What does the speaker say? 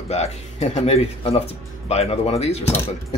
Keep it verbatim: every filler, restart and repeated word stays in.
Back. Maybe enough to buy another one of these or something.